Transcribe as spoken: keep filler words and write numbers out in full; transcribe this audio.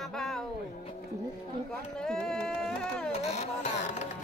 Bảo con ơi.